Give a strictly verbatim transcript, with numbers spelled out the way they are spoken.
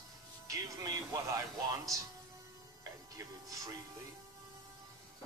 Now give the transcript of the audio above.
Give me what I want, and give it freely.